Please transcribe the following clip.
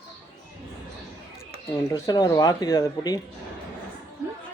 உன் ட்ரெஸ்ஸில் ஒரு வாத்துக்குது, அதை பிடி.